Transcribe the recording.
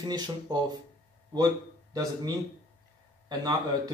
Definition of what does it mean to